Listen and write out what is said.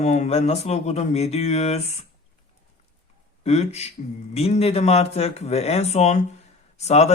Ben nasıl okudum? 703 bin dedim artık ve en son sağda.